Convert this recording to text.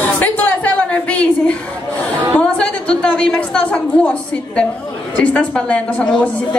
Nyt tulee sellainen biisi. Me ollaan soitettu tää viimeksi tasan vuosi sitten. Siis täsmälleen tasan vuosi sitten.